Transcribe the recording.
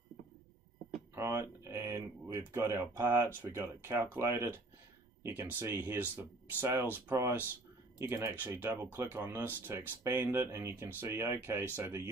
Right, and we've got our parts, we've got it calculated. You can see here's the sales price. You can actually double click on this to expand it, and you can see, okay, so the